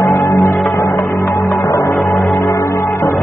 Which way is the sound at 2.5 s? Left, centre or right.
Left.